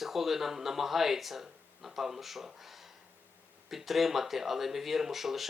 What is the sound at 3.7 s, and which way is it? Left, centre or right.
Speech, centre.